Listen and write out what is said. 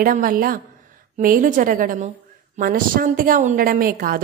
వల్ల మేలు జరగడము, మనశ్శాంతిగా ఉండడమే కాదు.